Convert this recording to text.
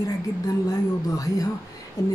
جدا لا يضاهيها، ان.